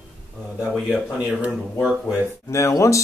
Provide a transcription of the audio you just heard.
That way you have plenty of room to work with. Now once